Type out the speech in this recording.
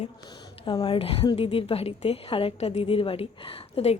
আমার দিদির বাড়িতে, আর একটা দিদির বাড়ি। তো।